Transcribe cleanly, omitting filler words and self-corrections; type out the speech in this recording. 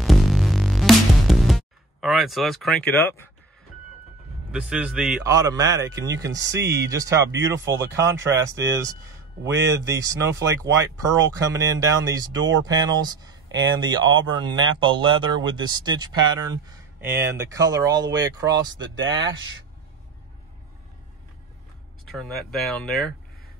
All right, so let's crank it up. This is the automatic, and you can see just how beautiful the contrast is with the snowflake white pearl coming in down these door panels and the auburn Nappa leather with this stitch pattern and the color all the way across the dash. Let's turn that down there.